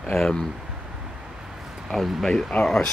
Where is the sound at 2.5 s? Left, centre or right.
Left.